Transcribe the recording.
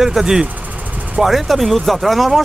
Cerca de 40 minutos atrás, nós vamos